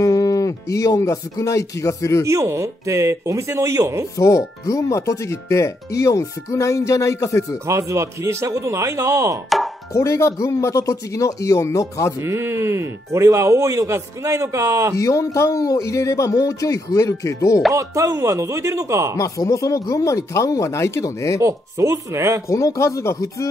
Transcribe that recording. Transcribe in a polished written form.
イオンが少ない気がする。イオンってお店のイオン？そう、群馬栃木ってイオン少ないんじゃないか説。数は気にしたことないな。これが群馬と栃木のイオンの数。これは多いのか少ないのか。イオンタウンを入れればもうちょい増えるけど。あ、タウンは除いてるのか。まあそもそも群馬にタウンはないけどね。あ、そうっすね。この数が普通